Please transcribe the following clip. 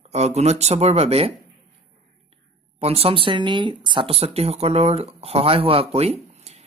গুণোৎসৱৰ বাবে পঞ্চম শ্ৰেণীৰ ছাত্ৰ ছাত্ৰীসকলৰ সহায় হোৱাকৈ।